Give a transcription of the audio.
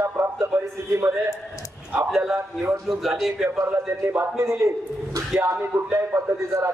प्राप्त परिस्थितीमध्ये आपल्याला निवडणूक झाली, पेपरला त्यांनी बातमी दिली की आम्ही कुठल्याही पद्धतीचा.